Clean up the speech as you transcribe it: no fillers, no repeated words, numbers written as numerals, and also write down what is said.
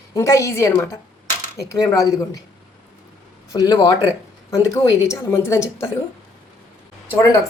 ఇంకా ఈజీ అనమాట, ఎక్కువేం రాదు. ఇదిగోండి ఫుల్ వాటర్, అందుకు ఇది చాలా మంచిదని చెప్తారు. చూడండి.